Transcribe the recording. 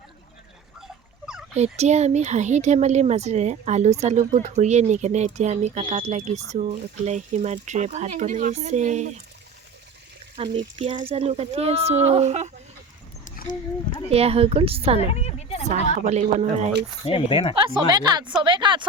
এতিয়া আমি হাঁহি ধেমালিৰ মাজেৰে আলু চালুবোৰ ধৰি আনি কেনে এতিয়া আমি কাটাত লাগিছোঁ। এইফালে হিমাদ্ৰীয়ে ভাত বনাইছে, আমি পিঁয়াজ আলু কাটি আছোঁ। এয়া হৈ গ'ল চানা। চাহ খাব লাগিব নহয় ৰাইজ। চবে কাট, চবে কাট।